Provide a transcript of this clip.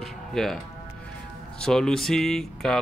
Ya, solusi.